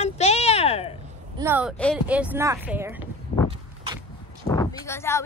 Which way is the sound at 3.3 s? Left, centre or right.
Left.